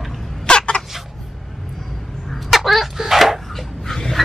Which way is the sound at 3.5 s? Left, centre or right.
Centre.